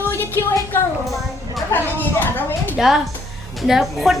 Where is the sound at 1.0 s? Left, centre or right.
Centre.